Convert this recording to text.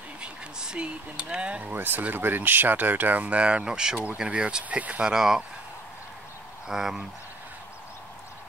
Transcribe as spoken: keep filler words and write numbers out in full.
If you can see in there. Oh, it's a little bit in shadow down there. I'm not sure we're going to be able to pick that up. Um,